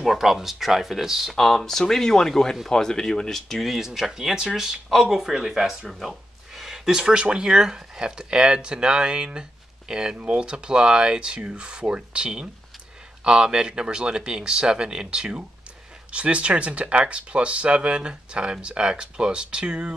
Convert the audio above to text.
More problems to try for this. So maybe you want to go ahead and pause the video and just do these and check the answers. I'll go fairly fast through them though. This first one here, I have to add to 9 and multiply to 14. Magic numbers will end up being 7 and 2. So this turns into x plus 7 times x plus 2.